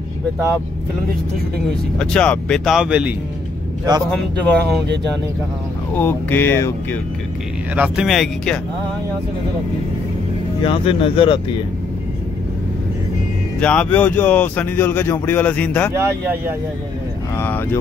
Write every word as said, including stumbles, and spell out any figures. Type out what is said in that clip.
बेताब फिल्म की जित्थे शूटिंग हुई थी। अच्छा, बेताब वैली। जब हम जवां होंगे जाने कहाँ होंगे। Okay okay okay okay रास्ते में आएगी क्या? हाँ हाँ, यहाँ से नजर आती है। यहाँ से नजर आती है, जहाँ पे वो जो सनी देओल का झोंपड़ी वाला सीन था। या या या या या या। हाँ, जो।